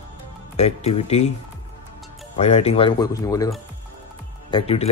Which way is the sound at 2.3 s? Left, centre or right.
Centre.